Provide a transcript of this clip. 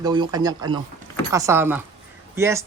Daw yung kanyang ano, kasama. Yes.